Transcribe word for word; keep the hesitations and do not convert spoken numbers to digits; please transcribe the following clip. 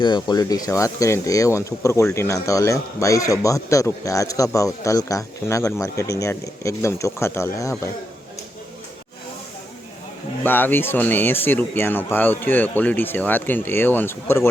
Quality છે વાત કરીએ તો એ વન સુપર ક્વોલિટીના તલ હે. બાવીસો બહત્તર રૂપિયા આજ કા ભાવ તલ કા જુનાગઢ માર્કેટિંગ યાર્ડ. એકદમ ચોખ્ખા તલ હે. હા ભાઈ, બાવીસો ને એંસી રૂપિયાનો ભાવ થયો. ક્વોલિટી છે વાત કરીએ તો એ વન સુપર.